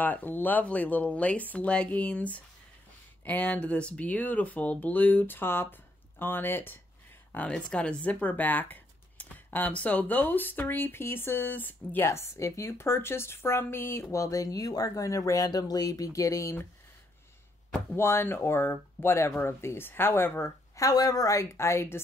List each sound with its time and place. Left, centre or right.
0.0 s speech: left
7.3 s speech: left
12.1 s speech: left
14.1 s speech: left
17.9 s speech: left
20.4 s speech: left
21.5 s speech: left